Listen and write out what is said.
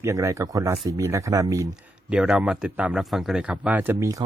อย่างไรกับคนราศีมีนและลัคนามีน เดี๋ยวเรามาติดตามรับฟังกันเลยครับว่าจะมีข้อ